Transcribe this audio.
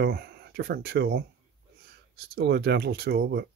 Different tool, still a dental tool, but